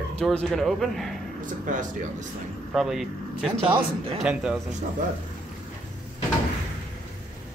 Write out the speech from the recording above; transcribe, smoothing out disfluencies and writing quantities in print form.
Doors are gonna open. What's the capacity on this thing? Probably 10,000, 10,000. That's not bad.